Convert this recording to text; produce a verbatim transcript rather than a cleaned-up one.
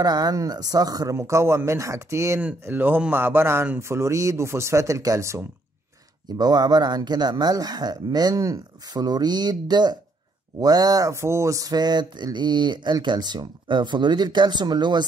عن صخر مكون من حاجتين اللي هم عبارة عن فلوريد وفوسفات الكالسيوم. يبقى هو عبارة عن كده ملح من فلوريد وفوسفات الايه الكالسيوم. فلوريد الكالسيوم اللي هو.